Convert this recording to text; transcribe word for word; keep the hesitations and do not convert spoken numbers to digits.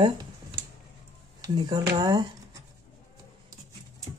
निकल रहा है।